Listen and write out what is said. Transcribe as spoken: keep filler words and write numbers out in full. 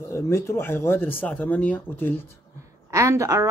مترو هيغادر الساعة تمانية وتلت. And.